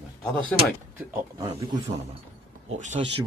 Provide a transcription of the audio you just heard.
ただ狭い。あ、なんや、びっくりするな、お前。お、久しぶり。